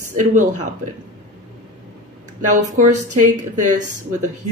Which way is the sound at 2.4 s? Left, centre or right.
Right.